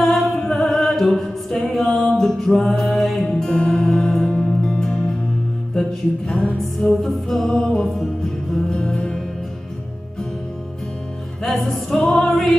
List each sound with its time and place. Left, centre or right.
0.0 s music: centre
5.8 s mantra: centre
6.8 s music: centre
11.4 s music: centre
12.0 s music: centre
12.3 s music: centre